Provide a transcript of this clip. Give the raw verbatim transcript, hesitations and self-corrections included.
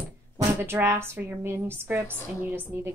one of the drafts for your manuscripts and you just need to